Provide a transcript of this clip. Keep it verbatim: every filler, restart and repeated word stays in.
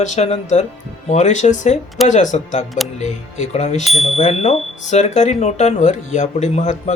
वर्षानंतर मॉरिशस हे प्रजासत्ताक बनले. एकोणावीसशे नव्याण्णव सरकारी नोटांवर यापुढे महात्मा.